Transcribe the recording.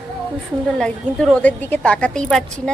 খুব সুন্দর লাগছে, কিন্তু রোদের দিকে তাকাতেই পারছি না।